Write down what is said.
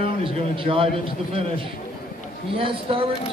He's going to jibe into the finish. He has starboard.